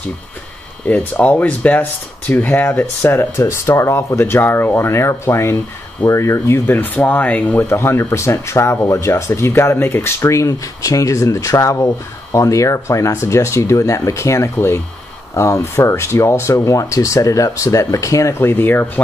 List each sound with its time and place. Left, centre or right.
0.8 s speech: centre
7.6 s speech: left